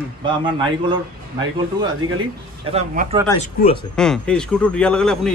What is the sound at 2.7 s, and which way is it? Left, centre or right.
Speech, right.